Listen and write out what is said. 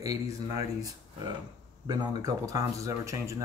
80s and 90s. Been on a couple times as they were changing